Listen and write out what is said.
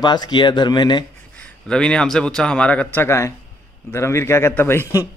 पास किया है धर्मे ने। रवि ने हमसे पूछा हमारा कच्चा कहाँ है, धर्मवीर क्या कहता भाई?